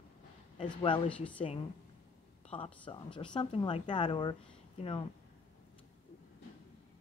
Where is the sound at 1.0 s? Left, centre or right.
Centre.